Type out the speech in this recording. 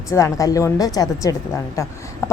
കല്ലുകൊണ്ട് ചതച്ചെടുത്തതാണ് കേട്ടോ. അപ്പോൾ.